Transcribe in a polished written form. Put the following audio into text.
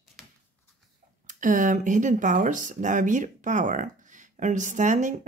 Hidden powers. Dan hebben we hier power. Understanding,